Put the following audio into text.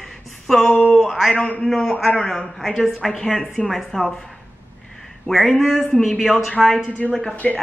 So I don't know. I can't see myself wearing this. Maybe I'll try to do like a fit.